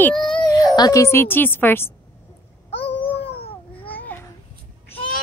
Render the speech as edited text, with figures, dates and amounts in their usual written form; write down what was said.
Okay, say cheese first.